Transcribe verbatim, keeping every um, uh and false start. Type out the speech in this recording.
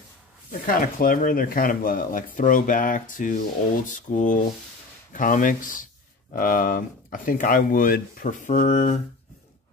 They're kind of clever. They're kind of a, like throwback to old school comics. Um, I think I would prefer.